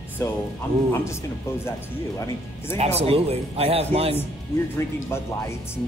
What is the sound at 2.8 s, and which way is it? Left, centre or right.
Speech, right.